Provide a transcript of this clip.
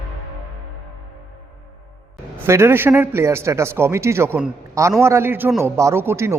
ফেডারেশনের player status committee যখন আনোয়ার আলীর জন্য 12 কোটি।